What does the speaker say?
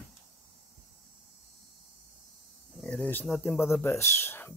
It is nothing but the best.